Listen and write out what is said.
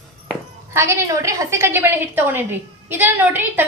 ಹಾಗೇನೆ ನೋಡ್ರಿ, ಹಸಿ ಕಡ್ಲಿಬೇಳೆ ಹಿಟ್ಟು ತಗೊಂಡೇನ್ರಿ. ಇದನ್ನ ನೋಡ್ರಿ.